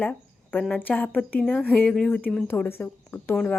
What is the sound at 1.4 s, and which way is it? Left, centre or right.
Speech, left.